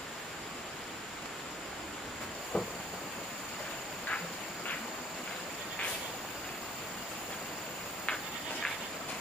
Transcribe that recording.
(no speech)